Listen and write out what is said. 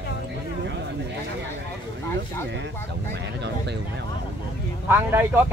Mẹ nó cho nó tiêu mấy ông. Khoan đây có.